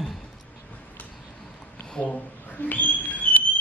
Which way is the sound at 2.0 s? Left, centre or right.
Left.